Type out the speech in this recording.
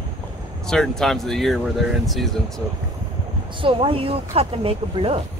Certain times of the year where they're in season. So. So why you cut and make a blur?